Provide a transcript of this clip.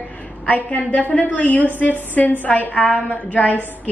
I can definitely use it since I am dry skin.